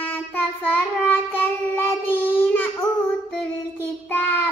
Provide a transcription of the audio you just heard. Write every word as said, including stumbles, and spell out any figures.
تفرق الذين أوتوا الكتاب.